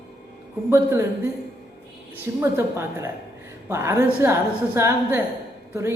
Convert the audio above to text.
கும்பத்திலிருந்து சிம்மத்தை பார்க்குறார். இப்போ அரசு சார்ந்த துறை.